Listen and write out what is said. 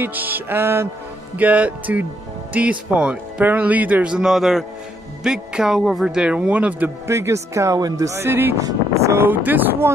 And get to this point. Apparently there's another big cow over there, one of the biggest cow in the city. So this one.